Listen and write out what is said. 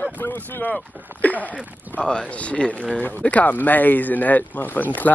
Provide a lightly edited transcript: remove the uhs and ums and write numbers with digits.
Pull shit up. Oh shit, man. Look how amazing that motherfucking cloud.